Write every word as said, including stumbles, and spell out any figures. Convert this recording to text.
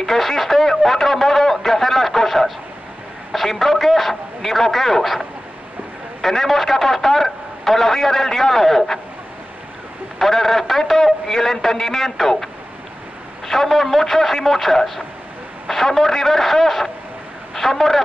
Que existe otro modo de hacer las cosas, sin bloques ni bloqueos. Tenemos que apostar por la vía del diálogo, por el respeto y el entendimiento. Somos muchos y muchas, somos diversos, somos.